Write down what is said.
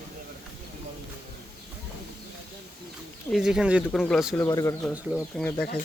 এই যেখানে যে দোকানগুলো ছিল, বাড়িঘরগুলো ছিল, আপনাকে দেখাই।